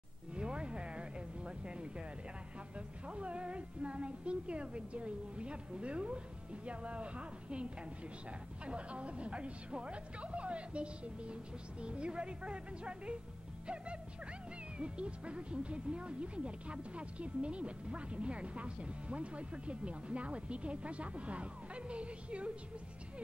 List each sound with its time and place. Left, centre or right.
0.4 s music: right
3.1 s speech: right
14.8 s speech: right